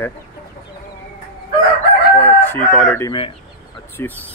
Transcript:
है, बहुत अच्छी क्वालिटी में अच्छी।